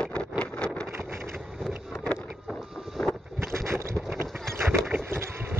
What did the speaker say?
(no speech)